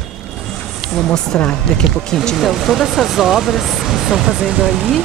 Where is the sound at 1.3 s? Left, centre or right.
Left.